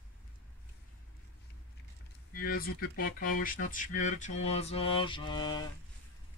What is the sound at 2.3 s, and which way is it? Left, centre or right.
Speech, left.